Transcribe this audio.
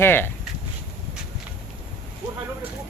ค่